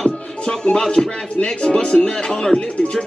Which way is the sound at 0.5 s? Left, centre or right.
Centre.